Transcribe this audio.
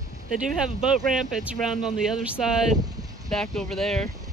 They do have a boat ramp. It's around on the other side, back over there.